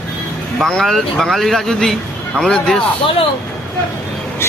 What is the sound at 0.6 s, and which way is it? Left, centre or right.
Speech, centre.